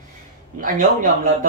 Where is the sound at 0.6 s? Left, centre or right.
Right.